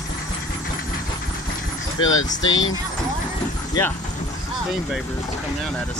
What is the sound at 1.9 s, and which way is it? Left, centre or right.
Speech, left.